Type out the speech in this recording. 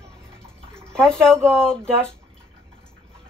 Pesto Gold Dust.